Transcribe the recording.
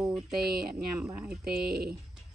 ទេអត់ញ៉ាំបាយទេ។